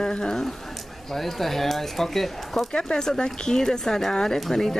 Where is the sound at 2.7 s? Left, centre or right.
Left.